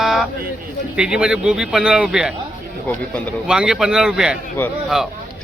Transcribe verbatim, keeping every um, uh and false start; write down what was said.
तेजीमध्ये गोबी पंधरा रुपये आहे. गोबी पंधरा रुपये. वांगे पंधरा रुपये आहे. बरं. हो.